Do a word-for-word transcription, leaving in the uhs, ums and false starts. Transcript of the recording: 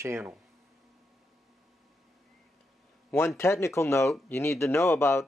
Channel. One technical note you need to know about.